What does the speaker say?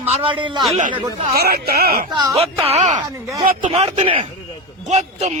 ಮಾರ್ವಾಡಿ ಇಲ್ಲ. ಇಲ್ಲ. ನಿಂಗೆ ಗೊತ್ತಾ? ಕರೆಕ್ಟ್. ಗೊತ್ತಾ? ಗೊತ್ತಾ? ಗೊತ್ತಾ ನಿಂಗೆ? ಗೊತ್ತು ಮಾಡ್ತೀನಿ, ಗೊತ್ತು.